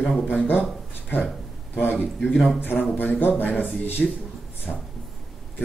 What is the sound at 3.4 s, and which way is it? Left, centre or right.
Speech, left.